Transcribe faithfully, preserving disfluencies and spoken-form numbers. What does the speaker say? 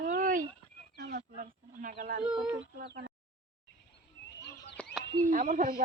ওই আমার পোলার নাগাল আর কত পোলা। আমার।